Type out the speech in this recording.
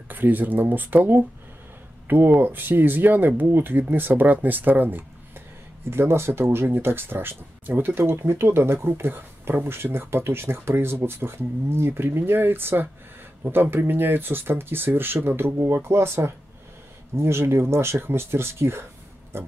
к фрезерному столу, то все изъяны будут видны с обратной стороны. И для нас это уже не так страшно. Вот эта вот метода на крупных промышленных поточных производствах не применяется, но там применяются станки совершенно другого класса, нежели в наших мастерских. Там,